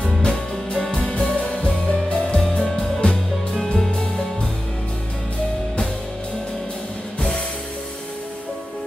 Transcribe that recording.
(no speech)